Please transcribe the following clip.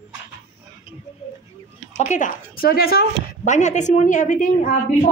Okay tak? So that's all. Banyak testimoni, everything before.